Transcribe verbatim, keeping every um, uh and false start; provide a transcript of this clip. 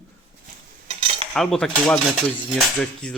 Albo takie ładne coś z nierdzewki.